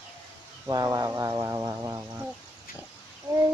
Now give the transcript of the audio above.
Wow, wow, wow.